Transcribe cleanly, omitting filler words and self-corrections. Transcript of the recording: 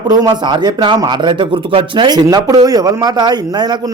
అప్పుడు మా సార్ చెప్పిన మాటలు అయితే గుర్తుకొచ్చినాయి. చిన్నప్పుడు ఎవరి మాట ఇన్నైనా.